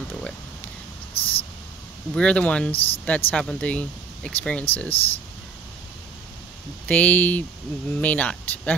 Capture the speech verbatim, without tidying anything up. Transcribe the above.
Through it. We're the ones that's having the experiences. They may not.